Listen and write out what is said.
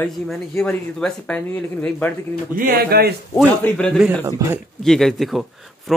भाई जी मैंने ये वाली तो वैसे पहनी हुई है, लेकिन भाई बर्थडे के लिए मैं कुछ ये है गाइस जाफरी ब्रदर मेरा भाई। ये गाइस देखो।